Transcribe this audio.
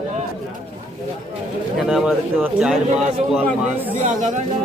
এখানে আমরা দেখতে পাচ্ছি আয়ের মাছ, বোয়াল মাছ।